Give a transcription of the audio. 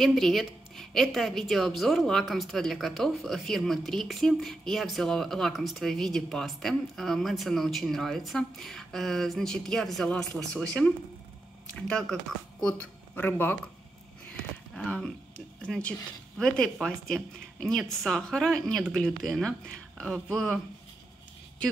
Всем привет! Это видеообзор лакомства для котов фирмы Trixie. Я взяла лакомство в виде пасты. Мэнсону очень нравится. Значит, я взяла с лососем, так как кот рыбак. Значит, в этой пасте нет сахара, нет глютена. В